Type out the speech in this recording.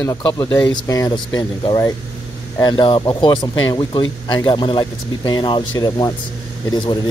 In a couple of days span of spending, all right? And of course, I'm paying weekly. I ain't got money like this to be paying all this shit at once. It is what it